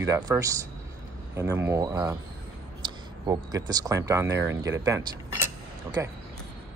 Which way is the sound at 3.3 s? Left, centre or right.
Centre.